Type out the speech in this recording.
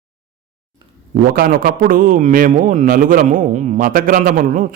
ఒకానొకప్పుడు మేము నలుగురము మత గ్రంథములను